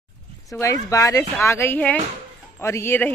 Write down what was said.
So guys बारिश आ गई है और ये रही।